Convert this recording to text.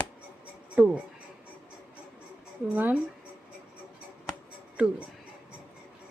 2 1 2.